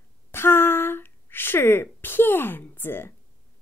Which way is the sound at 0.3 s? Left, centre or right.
Left.